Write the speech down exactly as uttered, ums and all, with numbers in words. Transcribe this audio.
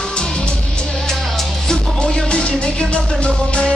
Superboy and vision, ain't got nothing on my man.